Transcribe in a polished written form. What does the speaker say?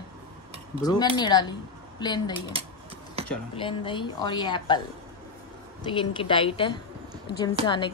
Bro. मैंने नहीं डाली, प्लेन दही है। चलो। प्लेन दही और ये एप्पल। तो ये इनकी डाइट है जिम से आने।